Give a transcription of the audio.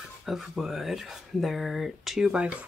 of wood. They're 2 by